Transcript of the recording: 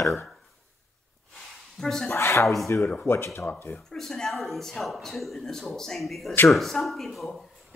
How you do it or what you talk to. Personalities help too in this whole thing, because Sure. some people